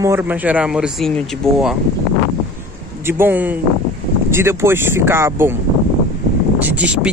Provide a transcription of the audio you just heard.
Amor, mas era amorzinho de boa. De bom, de depois ficar bom. De despedir.